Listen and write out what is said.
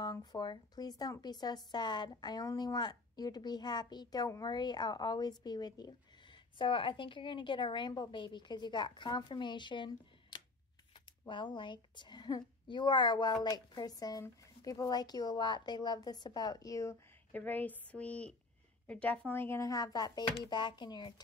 Long for. Please don't be so sad. I only want you to be happy. Don't worry, I'll always be with you. So I think you're going to get a rainbow baby because you got confirmation. Well-liked. You are a well-liked person. People like you a lot. They love this about you. You're very sweet. You're definitely going to have that baby back in your